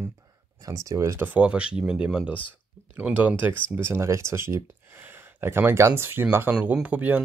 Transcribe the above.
Man kann es theoretisch davor verschieben, indem man den unteren Text ein bisschen nach rechts verschiebt. Da kann man ganz viel machen und rumprobieren.